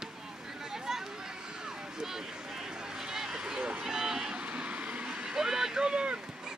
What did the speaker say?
Hajrá, Kölyök!